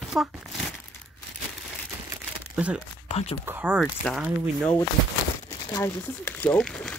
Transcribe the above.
Fuck? There's like a bunch of cards that I don't even know what the... Guys, is this a joke?